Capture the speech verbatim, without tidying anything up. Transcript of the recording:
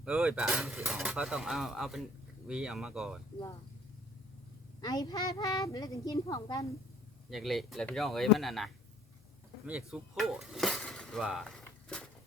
เอ้ยป่ามันสิออกเขาต้องเอาเอาเป็นวีเอามาก่อน บ่ ไอ้พาพาแล้วจึงกินพร้อมกัน อยากเละแล้วพี่น้องเอ้ยมันน่ะนะ ไม่อยากซุปโพด ว่า